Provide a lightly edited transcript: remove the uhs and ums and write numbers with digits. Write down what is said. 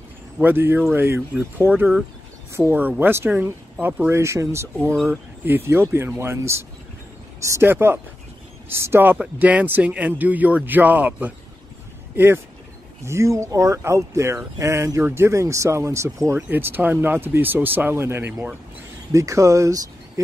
Whether you're a reporter for Western operations or Ethiopian ones, step up. Stop dancing and do your job. If you are out there and you're giving silent support, it's time not to be so silent anymore, because